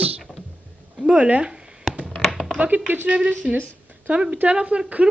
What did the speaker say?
Böyle vakit geçirebilirsiniz. Tabi bir tarafları kır.